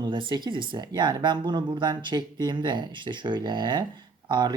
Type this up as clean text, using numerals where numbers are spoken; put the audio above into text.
Da 8 ise, yani ben bunu buradan çektiğimde işte şöyle ağırlık.